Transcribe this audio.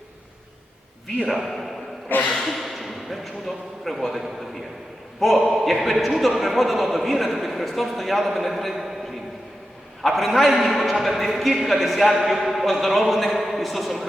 Віра робить чудо, не чудо приводить до віри. Бо якби чудо приводило до віри, то під Христом стояло би не три жінки, а принаймні хоча б тих кілька десятків оздоровлених Ісусом.